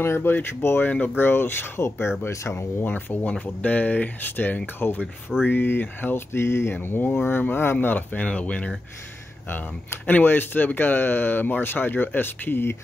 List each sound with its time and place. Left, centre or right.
0.0 s speech: left
0.8 s speech: left
2.8 s speech: left
10.0 s speech: left